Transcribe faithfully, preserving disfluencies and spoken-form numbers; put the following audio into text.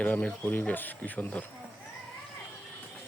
গ্রামের পরিবেশ কি সুন্দর।